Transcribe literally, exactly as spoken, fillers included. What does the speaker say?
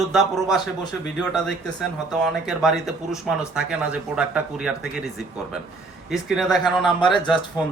যোদ্ধা প্রবাসে বসে ভিডিওটা দেখতেছেন, হয়তো অনেকের বাড়িতে পুরুষ মানুষ থাকে না যে প্রোডাক্টটা কুরিয়ার থেকে রিসিভ করবেন। স্ক্রিনে দেখানো নাম্বারে জাস্ট ফোন।